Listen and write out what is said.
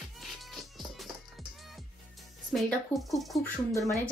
স্মেলটা খুব খুব খুব সুন্দর, মানে।